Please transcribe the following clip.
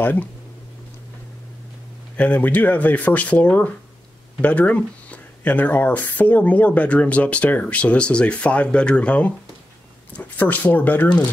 And then we do have a first floor bedroom, and there are 4 more bedrooms upstairs. So this is a 5-bedroom home. First floor bedroom is